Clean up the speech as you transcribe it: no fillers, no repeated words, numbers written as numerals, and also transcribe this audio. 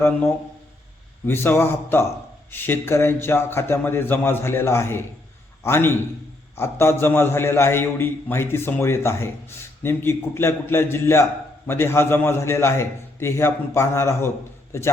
मित्रांनो, 20वा हप्ता शेतकऱ्यांच्या खात्यामध्ये जमा झालेला आहे आणि आत्ताच जमा झालेला आहे एवढी माहिती समोर येत आहे. नेमकी कुठल्या कुठल्या जिल्ह्यामध्ये हा जमा झालेला आहे ते हे आपण पाहणार आहोत. त्याच्या.